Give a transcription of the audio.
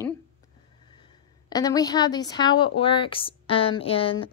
And then we have these How It Works in